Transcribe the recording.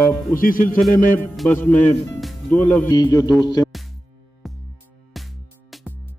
उसी सिलसिले में बस मैं दो लफ्ज़ जो दोस्त हैं।